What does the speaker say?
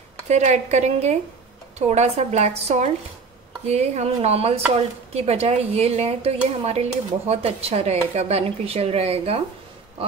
फिर ऐड करेंगे थोड़ा सा ब्लैक सॉल्ट। ये हम नॉर्मल सॉल्ट की बजाय ये लें तो ये हमारे लिए बहुत अच्छा रहेगा, बेनिफिशियल रहेगा।